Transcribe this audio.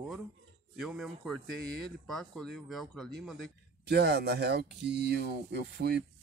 Couro. Eu mesmo cortei ele, pá, colei o velcro ali, mandei. Pia, na real que eu fui.